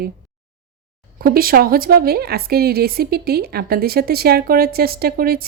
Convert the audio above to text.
খুবই সহজভাবে আজকের এই রেসিপিটি আপনাদের সাথে শেয়ার করার চেষ্টা করেছি।